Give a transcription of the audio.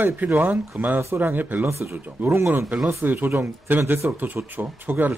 필요한 금화 수량의 밸런스 조정, 요런 거는 밸런스 조정 되면 될수록 더 좋죠. 초기화를.